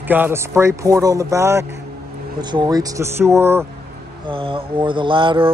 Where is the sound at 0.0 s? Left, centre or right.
Centre.